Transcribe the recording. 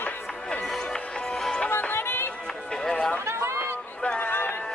Come on, Lenny! Yeah, I'm back.